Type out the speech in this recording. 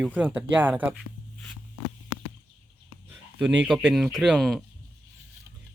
เครื่องตัดหญ้านะครับ ตัวนี้ก็เป็นเครื่อง